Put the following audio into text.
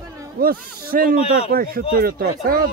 Você não tá com a chuteira trocada?